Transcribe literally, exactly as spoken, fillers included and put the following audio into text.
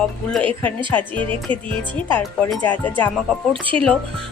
সবগুলো এখানে সাজিয়ে রেখে দিয়েছি। তারপরে যা যা জামা কাপড় ছিল।